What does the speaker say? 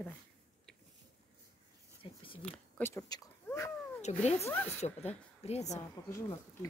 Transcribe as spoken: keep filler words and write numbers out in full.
Давай. Сядь, посиди. Костерчик. Что, греется, Степа, да? Греется? Да, покажи у нас какие.